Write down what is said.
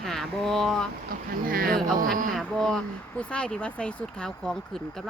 ห้าบ่ เอาขันห้า เออ เอาขันห้าบ่ ผู้ชายที่ว่าใส่ชุดขาวของขึ้นกับ